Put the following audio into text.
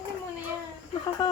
Muna yan. Nakaka.